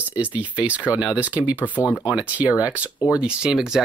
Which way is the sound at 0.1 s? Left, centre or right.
Right.